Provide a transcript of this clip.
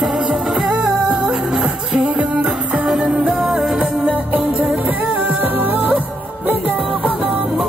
지금부터는 널 만나 인터뷰. 내가 원한.